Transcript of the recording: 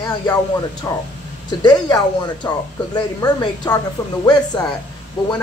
Now y'all want to talk. Today y'all want to talk because Lady Mermaid talking from the west side. But when